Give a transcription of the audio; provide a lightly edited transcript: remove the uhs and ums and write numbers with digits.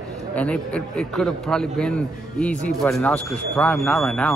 And it could have probably been easy, but in Oscar's prime, not right now.